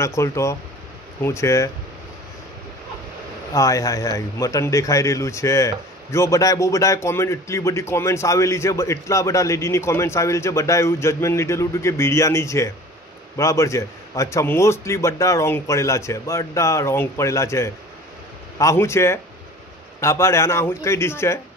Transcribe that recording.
ખોલતો શું છે? હાય હાય હાય, મટન દેખાઈ રહેલું છે. જો બધા બહુ બધા કોમેન્ટ, એટલી બધી કોમેન્ટ્સ આવેલી છે, એટલા બધા લેડીની કોમેન્ટ્સ આવેલી છે. બધા એવું જજમેન્ટ લીધેલું હતું કે બિરયાની છે, બરાબર છે. અચ્છા, મોસ્ટલી બધા રોંગ પડેલા છે, બધા રોંગ પડેલા છે. આ શું છે? આ પાડે આના શું કઈ ડીશ છે?